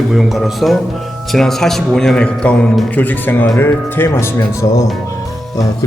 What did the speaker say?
무용가로서 지난 45년에 가까운 교직 생활을 퇴임하시면서.